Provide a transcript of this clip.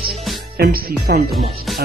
MC Thundermask.